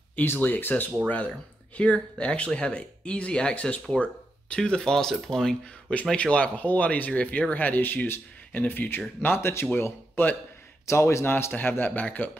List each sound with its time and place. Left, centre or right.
0.1 s speech: left; by 3.8 s centre
3.9 s a sound: left
4.6 s speech: centre
6.1 s a man's voice: left
10.9 s a man's voice: left
11.5 s speech: left